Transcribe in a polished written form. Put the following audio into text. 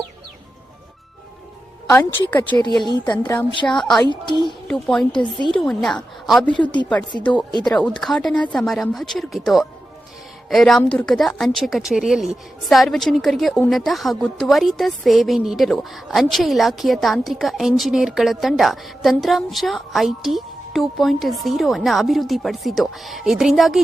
ಅಂಚೆ ಕಚೇರಿಯಲ್ಲಿ ತಂತ್ರಾಂಶ IT 2.0 ಅನ್ನು ಅಭಿವೃದ್ಧಿಪಡಿಸಿದ್ದು, ಇದರ ಉದ್ಘಾಟನಾ ಸಮಾರಂಭ ಜರುಗಿತು. ರಾಮದುರ್ಗದ ಅಂಚೆ ಕಚೇರಿಯಲ್ಲಿ ಸಾರ್ವಜನಿಕರಿಗೆ ಉನ್ನತ ಹಾಗೂ ತ್ವರಿತ ಸೇವೆ ನೀಡಲು ಅಂಚೆ ಇಲಾಖೆಯ ತಾಂತ್ರಿಕ ಎಂಜಿನಿಯರ್ಗಳ ತಂಡ ತಂತ್ರಾಂಶ IT 2.0 ಅನ್ನು ಅಭಿವೃದ್ಧಿಪಡಿಸಿದ್ದು, ಇದರಿಂದಾಗಿ.